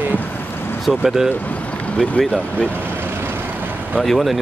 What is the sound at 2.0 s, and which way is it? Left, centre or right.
Speech, centre.